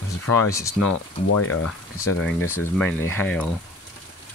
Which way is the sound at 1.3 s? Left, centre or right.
Left.